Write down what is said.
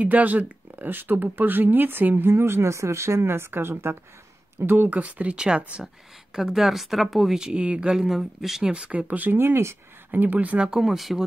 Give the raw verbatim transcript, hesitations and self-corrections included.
И даже чтобы пожениться, им не нужно совершенно, скажем так, долго встречаться. Когда Ростропович и Галина Вишневская поженились, они были знакомы всего